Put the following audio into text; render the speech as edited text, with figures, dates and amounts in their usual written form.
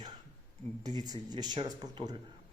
Дивіться, я ще раз повторюю.